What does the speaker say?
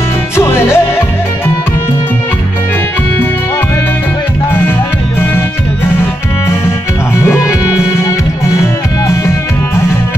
¡Súbele!